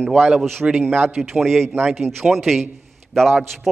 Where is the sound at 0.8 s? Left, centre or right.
Right.